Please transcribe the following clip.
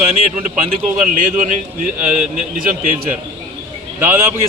కానీ ఎటువంటి పందికొక్కు కానీ లేదు అని నిజం తేల్చారు. దాదాపుగా.